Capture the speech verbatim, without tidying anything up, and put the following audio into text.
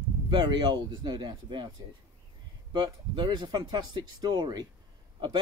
Very old, there's no doubt about it. But there is a fantastic story about.